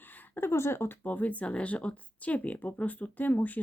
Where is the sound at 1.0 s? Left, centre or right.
Left.